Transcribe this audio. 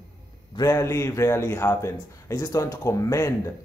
Rarely, rarely happens. I just want to commend